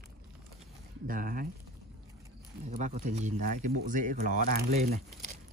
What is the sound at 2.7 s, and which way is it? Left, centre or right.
Speech, right.